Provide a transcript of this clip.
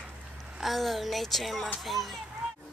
I love nature and my family.